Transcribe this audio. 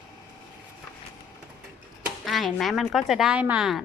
เห็นไหมมันก็จะได้มา